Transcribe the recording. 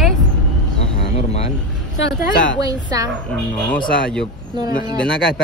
Es. Ajá, normal. O sea, no te da vergüenza. No, o sea, yo... No. Ven acá, espérate.